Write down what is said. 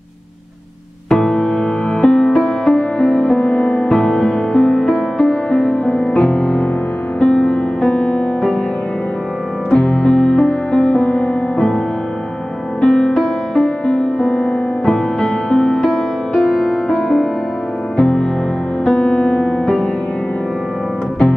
(no speech)